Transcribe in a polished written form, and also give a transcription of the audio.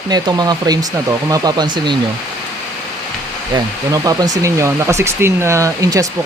Nitong mga frames na to, kung mapapansin niyo, yan, kung mapapansin niyo, naka 16 inches po.